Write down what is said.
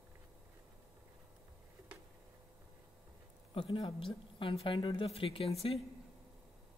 Okay, and find out the frequency.